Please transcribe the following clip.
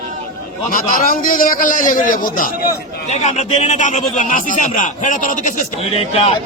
মাথা রং দিয়ে দেবে কালা যে করিয়া বোতা। দেখ আমরা দেরি না, আমরা বুঝলাম নাচিস আমরা ফেরা তোরা তো কেস।